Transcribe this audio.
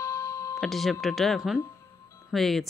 পাটিসাপটাটা এখন হয়ে গেছে।